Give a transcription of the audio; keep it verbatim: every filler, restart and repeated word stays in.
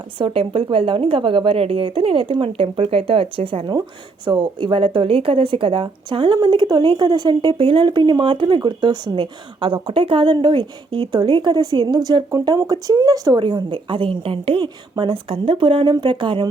So టెంపుల్కి వెళ్దామని గబగబా రెడీ అయితే నేనైతే మన టెంపుల్కి అయితే వచ్చేసాను. సో ఇవాళ తొలి ఏకాదశి కదా. చాలామందికి తొలి ఏకాదశి అంటే పేలాల పిండి మాత్రమే గుర్తొస్తుంది. అదొక్కటే కాదండోయ్, ఈ తొలి ఏకాదశి ఎందుకు జరుపుకుంటాం ఒక చిన్న స్టోరీ ఉంది. అదేంటంటే మన స్కంద పురాణం ప్రకారం.